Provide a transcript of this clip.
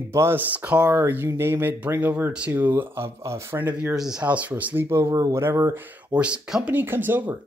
Bus, car, you name it, bring over to a friend of yours' house for a sleepover or whatever, or company comes over.